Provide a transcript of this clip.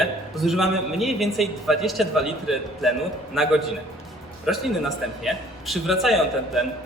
Zużywamy mniej więcej 22 litry tlenu na godzinę. Rośliny następnie przywracają ten tlen.